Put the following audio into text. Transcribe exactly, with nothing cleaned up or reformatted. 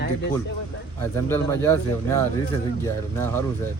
ફૂલ. આ જનરલમાં જ્યાં છે ત્યાં રીસે જગ્યા, એટલે ત્યાં સારું છે.